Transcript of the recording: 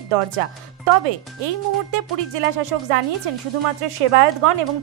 দরজা। তবে এই মুহূর্তে পুরীর জেলাশাসক জানিয়েছেন শুধুমাত্র সেবায়তগণ এবং